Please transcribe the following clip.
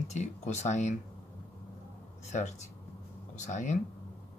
Cosine 30، cosine.